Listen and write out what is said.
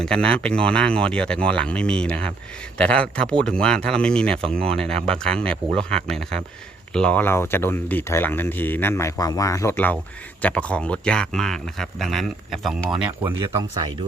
อนกันนะเป็นงอหน้างอเดียวแต่งอหลังไม่มีนะครับ แต่ถ้าพูดถึงว่าถ้าเราไม่มีแหนบสองงอเนี่ยนะบางครั้งแหนบหูเราหักเนี่ยนะครับล้อเราจะโดนดีดถอยหลังทันที นั่นหมายความว่ารถเราจะประคองรถยากมากนะครับ ดังนั้นแหนบสองงอเนี่ยควรที่จะต้องใส่ด้วย